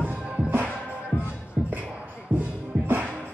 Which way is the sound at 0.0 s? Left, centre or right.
Right.